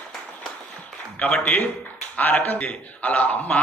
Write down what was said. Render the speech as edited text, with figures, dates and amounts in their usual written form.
కాబట్టి ఆ రకంగా అలా అమ్మ.